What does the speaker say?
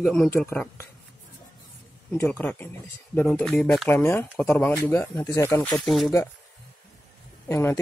Juga muncul kerak. Muncul kerak ini. Dan untuk di backlamnya kotor banget juga. Nanti saya akan coating juga. Yang nanti.